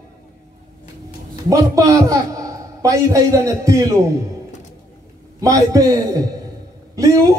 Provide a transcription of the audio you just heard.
Barbarak ba ida-idak nia tilun. Maibé liu